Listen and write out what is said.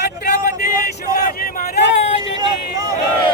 Chhatrapati Shivaji Maharaj की.